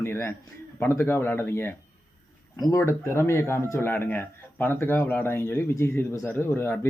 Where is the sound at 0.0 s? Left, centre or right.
Left.